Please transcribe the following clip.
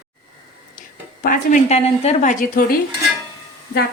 5 मिनिटानंतर भाजी थोडी.